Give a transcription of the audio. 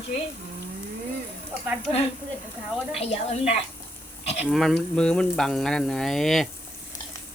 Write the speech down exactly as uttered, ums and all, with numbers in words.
ชี้ ปันเพื่อนเพื่อนกับเขานะ ไอ้เยอะนะ มันมือมันบังอันนั้นไง